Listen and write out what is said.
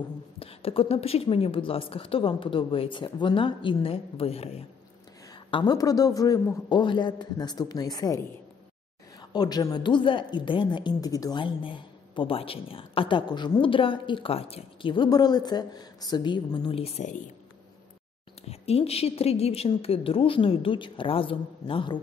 Так от напишіть мені, будь ласка, хто вам подобається, вона і не виграє. А ми продовжуємо огляд наступної серії. Отже, Медуза йде на індивідуальне побачення, а також Мудра і Катя, які вибороли це собі в минулій серії. Інші три дівчинки дружно йдуть разом на гру.